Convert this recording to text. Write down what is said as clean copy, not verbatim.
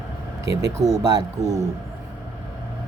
เก็บไว้คู่บ้านคู่